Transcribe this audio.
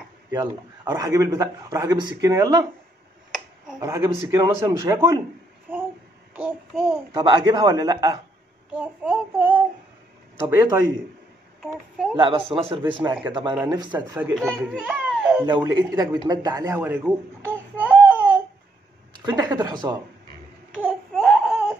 يلا أروح أجيب البتاع، أروح أجيب السكينة، يلا أروح أجيب السكينة وناصر مش هياكل. طب اجيبها ولا لا؟ طب إيه طيب؟ لا بس ناصر بيسمع كده. طب أنا نفسي اتفاجئ في الفيديو لو لقيت إيدك بتمد عليها وأنا جوه. فين ضحكه الحصان؟